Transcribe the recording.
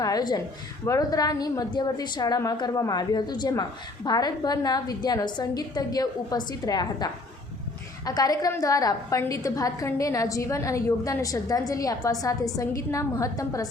આયોજન વડોદરાની મધ્યવર્તી શાળામાં કરવામાં આવ્યું હતું, જેમાં ભારતભરના વિદ્વાનો, સંગીતજ્ઞ ઉપસ્થિત રહ્યા હતા. આ કાર્યક્રમ દ્વારા પંડિત ભાતખંડેના જીવન અને યોગદાનને શ્રદ્ધાંજલિ આપવા સાથે સંગીતના મહત્તમ.